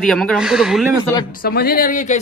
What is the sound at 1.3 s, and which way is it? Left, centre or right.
Speech, left.